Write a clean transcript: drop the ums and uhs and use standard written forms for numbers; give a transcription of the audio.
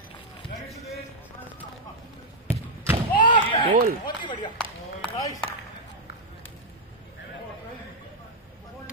गोल। बहुत ही बढ़िया।